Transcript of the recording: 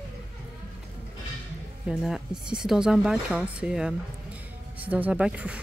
Il y en a ici, c'est dans un bac, hein, c'est dans un bac, il faut.